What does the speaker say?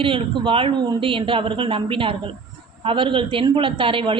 உயிர்களுக்கு வாழ்வு உண்டு என்று அவர்கள் நம்பினார்கள். அவர்கள் தென்புலத்தாரை.